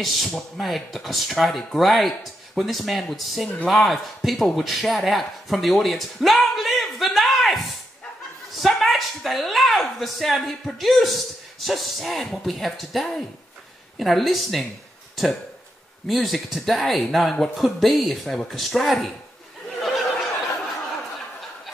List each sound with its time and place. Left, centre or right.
0.0 s speech: centre
16.1 s speech: centre
19.8 s a sound: centre